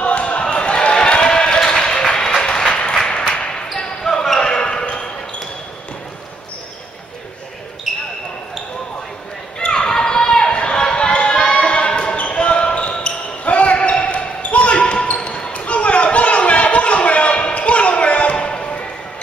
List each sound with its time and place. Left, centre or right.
0.0 s a sound: left
3.3 s basketball bounce: left
3.8 s basketball bounce: centre
4.4 s basketball bounce: left
9.7 s a sound: left
10.5 s a sound: left
10.8 s music: left
11.7 s basketball bounce: left
13.7 s basketball bounce: left
15.6 s chatter: left
18.3 s music: left